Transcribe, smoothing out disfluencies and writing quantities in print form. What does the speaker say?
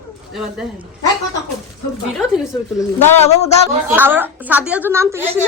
এবার দেখেন ভিডিও থেকে ছবি তুলে। দাঁড়া বাবু, দাঁড়া। আবার সাদিয়ার জন্য আনতে গেছি।